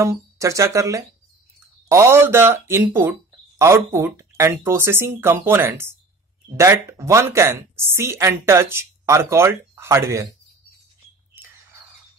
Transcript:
हम चर्चा कर लें। All the input, output and processing components that one can see and touch are called hardware.